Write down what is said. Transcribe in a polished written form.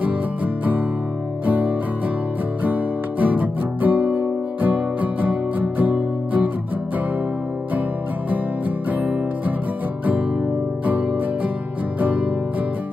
(no speech)